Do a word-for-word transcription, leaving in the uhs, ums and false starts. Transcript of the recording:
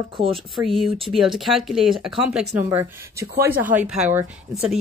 For you to be able to calculate a complex number to quite a high power instead of